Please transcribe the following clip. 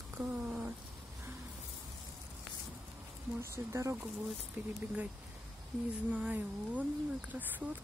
Может, сейчас дорогу будет перебегать. Не знаю. Вон она, красотка.